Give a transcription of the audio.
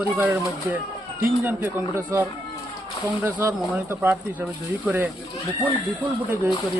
পরিবারের মধ্যে তিনজনকে কংগ্রেসের মনোনীত প্রার্থী হিসেবে জয়ী করে বিপুল বিপুল ভোটে জয়ী করিয়া।